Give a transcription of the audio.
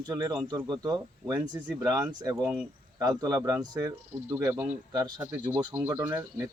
অঞ্চলের অন্তর্গত ওএনসিসি ব্রাঞ্চ এবং তালতলা ব্রাঞ্চের উদ্যোগে এবং তার সাথে যুব সংগঠনের।